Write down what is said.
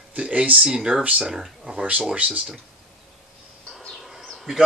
The AC nerve center of our solar system. We got